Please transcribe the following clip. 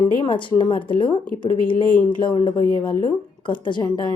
అండి మా చిన్న మరదలు. ఇప్పుడు వీళ్ళే ఇంట్లో ఉండబోయే వాళ్ళు, కొత్త జంట.